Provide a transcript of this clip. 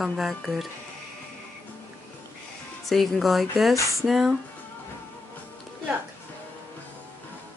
Come back good. So you can go like this now. Look.